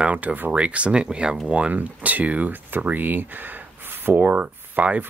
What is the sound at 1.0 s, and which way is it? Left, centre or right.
Speech, right.